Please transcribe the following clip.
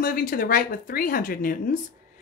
Moving to the right with 300 newtons.